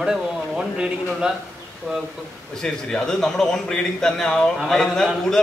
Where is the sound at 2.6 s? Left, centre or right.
Centre.